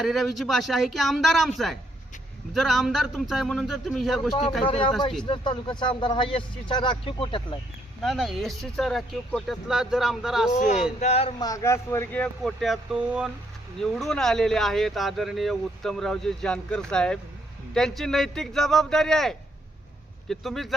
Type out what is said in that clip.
अरेरावीची भाषा आहे की आमदार आमचा आहे. जर आमदार तुमचा आहे म्हणून जर तुम्ही ह्या गोष्टी काय करत असतील. माळशिरस तालुक्याचा आमदार हा SCचा राखीव कोट्यातला आहे. नाही नाही, SCचा राखीव कोट्यातला जर आमदार असेल, आमदार मागासवर्गीय कोट्यातून निवडून आलेले आहेत आदरणीय उत्तमरावजी जानकर साहेब, त्यांची नैतिक जबाबदारी आहे की तुम्ही.